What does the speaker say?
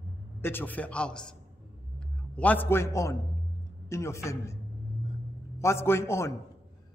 at your house? What's going on in your family? What's going on?